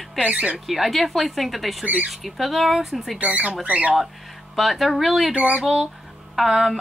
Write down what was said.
They're so cute. I definitely think that they should be cheaper though, since they don't come with a lot. But they're really adorable.